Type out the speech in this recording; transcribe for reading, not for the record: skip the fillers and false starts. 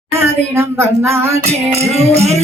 தினம் தன்னானே.